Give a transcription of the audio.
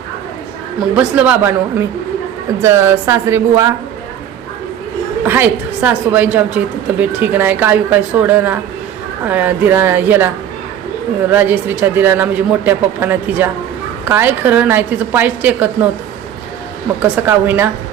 मग बसलो बाबानो आम्ही. सासरे बुवा आहेत, सासूबाईंची आमची इथं तब्येत ठीक नाही, कायू काय सोडना. दिरा ह्याला, राजेश्रीच्या दिराला, म्हणजे मोठ्या पप्पांना तिच्या काय खरं नाही, तिचं पायच टेकत नव्हतं. मग कसं का होईना.